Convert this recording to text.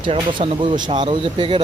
টাকা 95 পয়সা। আর ওই যে প্যাকেট।